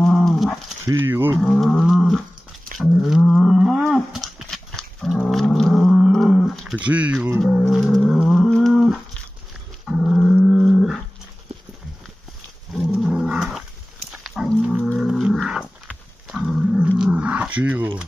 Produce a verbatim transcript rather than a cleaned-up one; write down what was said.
Zero. Zero. Zero.